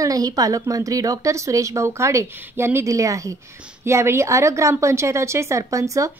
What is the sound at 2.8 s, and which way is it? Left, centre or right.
Speech, right.